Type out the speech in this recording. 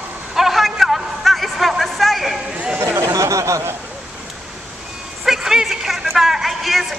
Oh, hang on, that is what they're saying. Six Music came about 8 years